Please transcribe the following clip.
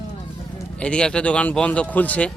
এদিকে একটা দোকান বন্ধ, খুলছে।